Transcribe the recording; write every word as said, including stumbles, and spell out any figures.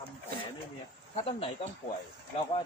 ทำแผลไม่มีถ้าต้นไหนต้องป่วย เราก็